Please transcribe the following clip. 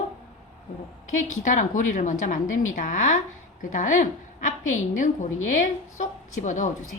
이렇게 기다란 고리를 먼저 만듭니다. 그 다음 앞에 있는 고리에 쏙 집어 넣어주세요.